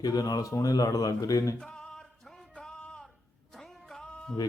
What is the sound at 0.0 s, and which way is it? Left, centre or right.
Speech, left.